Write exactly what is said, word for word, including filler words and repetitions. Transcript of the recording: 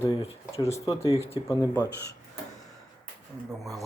Дають. Через то ти їх типа не бачиш. Думаю,